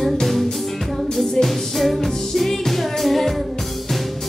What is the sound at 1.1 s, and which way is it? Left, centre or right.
Music, centre.